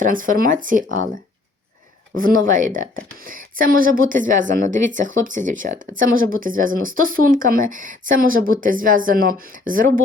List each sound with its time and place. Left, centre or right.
0.0 s speech: right
2.1 s speech: right